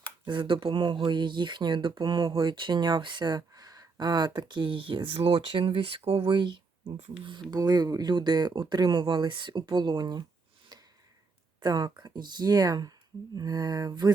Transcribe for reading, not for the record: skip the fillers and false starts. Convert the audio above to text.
За допомогою їхньої допомогою чинявся такий злочин військовий. Були люди, утримувались у полоні. Так, є.